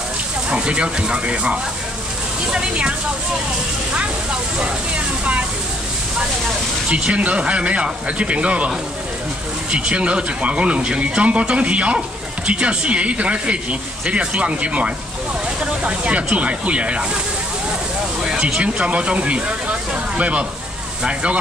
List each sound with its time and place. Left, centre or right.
0.5 s speech: right
3.9 s speech: right
6.9 s speech: right
18.6 s speech: right